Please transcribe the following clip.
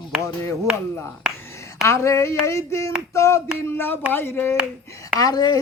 ভরে। হু আল্লাহ। আরে এই দিন তো দিন না বাইরে, আরে।